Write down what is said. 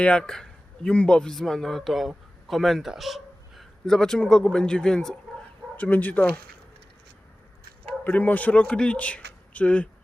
Jak Jumbo-Visma, no to komentarz. Zobaczymy, kogo będzie więcej. Czy będzie to Primož Roglič, czy